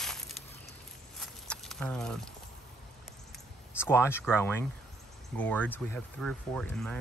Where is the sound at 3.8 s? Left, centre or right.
Centre.